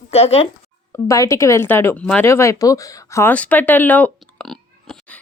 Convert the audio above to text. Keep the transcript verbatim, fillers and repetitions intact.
గగన్ బయటికి వెళ్తాడు. మరోవైపు హాస్పిటల్లో.